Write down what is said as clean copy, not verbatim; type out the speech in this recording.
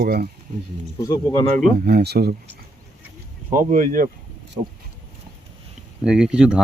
পোকা। শোষক পোকা না এগুলো? হ্যাঁ, শোষক। সব ওই যে সব। কিছু ধান।